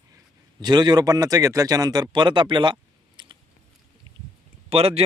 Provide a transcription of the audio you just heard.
0050चं घेतल्याच्या नंतर परत आपल्याला परत जे.